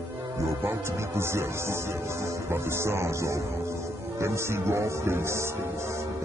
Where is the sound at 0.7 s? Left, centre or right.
Right.